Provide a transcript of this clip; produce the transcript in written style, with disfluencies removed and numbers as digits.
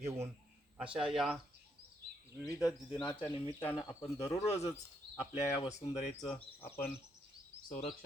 घेऊन अशा या विविध दिनाच्या निमित्तानं आपण दररोजच आपल्या या वसुंधरेचं आपण संरक्षण.